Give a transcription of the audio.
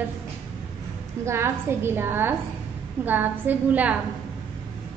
गाफ से गिलास, गाफ से गुलाब।